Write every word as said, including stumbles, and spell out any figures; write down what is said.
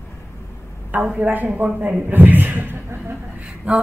Aunque vaya en contra de mi profesión. ¿No?